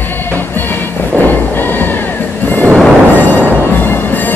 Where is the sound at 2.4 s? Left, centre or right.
Left.